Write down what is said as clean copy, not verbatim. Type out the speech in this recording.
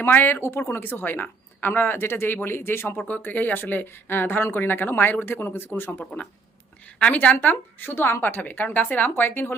মায়ের উপর কোনো কিছু হয় না। আমরা যেটা যেই বলি, যেই সম্পর্ককেই আসলে ধারণ করি না কেন, মায়ের ঊর্ধ্বে কোনো কিছু, কোনো সম্পর্ক না। আমি জানতাম শুধু আম পাঠাবে, কারণ গাছের আম কয়েকদিন হলে।